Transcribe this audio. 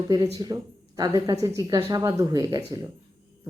পেরেছিল, তাদের কাছে জিজ্ঞাসাবাদও হয়ে গেছিল।